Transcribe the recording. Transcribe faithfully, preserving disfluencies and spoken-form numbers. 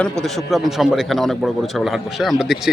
প্রতি শুক্র এবং সোমবার এখানে অনেক বড় গরু ছাগল হাট বসে। আমরা দেখছি।